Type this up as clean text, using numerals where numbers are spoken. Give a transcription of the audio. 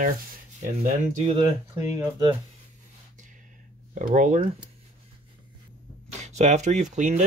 And then do the cleaning of the roller. So after you've cleaned it,